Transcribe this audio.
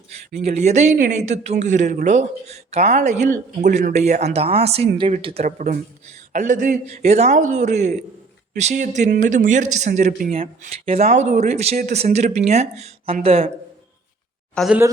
நீங்கள் எதை நினைத்து தூங்குகிறீர்களோ காலையில் உங்களினுடைய அந்த ஆசை நிறைவேற்றி தரப்படும். அல்லது ஏதாவது ஒரு விஷயத்தின் மீது முயற்சி செஞ்சுருப்பீங்க, ஏதாவது ஒரு விஷயத்தை செஞ்சுருப்பீங்க, அந்த அதில்.